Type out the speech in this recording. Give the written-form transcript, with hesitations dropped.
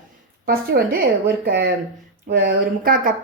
First வந்து ஒரு 3/4 cup.